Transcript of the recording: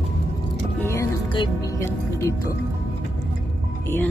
Yan ang kaibigan ko dito. Yan.